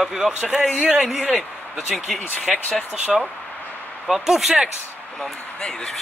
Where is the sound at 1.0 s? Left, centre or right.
Centre.